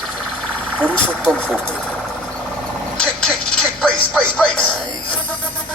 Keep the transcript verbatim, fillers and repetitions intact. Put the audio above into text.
Purushottampur থেকে। Kick, kick, kick, bass, bass, bass.